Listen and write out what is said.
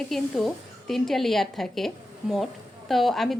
কিন্তু তিনটে লেয়ার থাকে মোট। তো আমি।